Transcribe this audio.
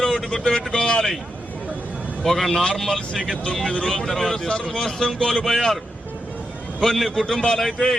ఒకటి గుర్తుపెట్టుకోవాలి, ఒక నార్మల్సీకి 9 రోజుల తర్వాత సర్వస్వం కోల్పోయారు. కొన్ని కుటుంబాలైతే.